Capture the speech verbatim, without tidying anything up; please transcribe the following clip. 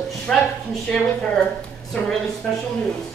Shrek can share with her some really special news.